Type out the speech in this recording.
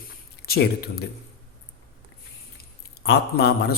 చేరుతుంది. ఆత్మ మనసు.